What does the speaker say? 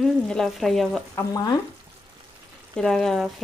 ఇలా ఫ్రై అమ్మ ఇలాగా.